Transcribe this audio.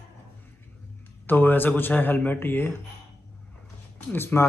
तो ऐसा कुछ है हेलमेट ये, इसमें।